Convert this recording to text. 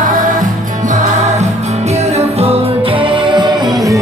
My beautiful day.